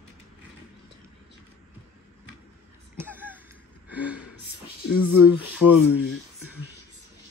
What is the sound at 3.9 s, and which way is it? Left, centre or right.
Gasp, centre.